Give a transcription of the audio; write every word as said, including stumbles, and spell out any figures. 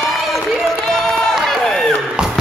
You guys!